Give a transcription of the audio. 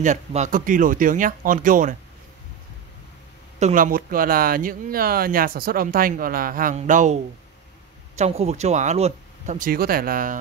Nhật và cực kỳ nổi tiếng nhá. Onkyo này từng là một gọi là những nhà sản xuất âm thanh gọi là hàng đầu trong khu vực châu Á luôn, thậm chí có thể là